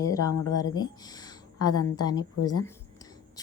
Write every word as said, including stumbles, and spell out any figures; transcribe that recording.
రాముడి వారిది అదంతా పూజ.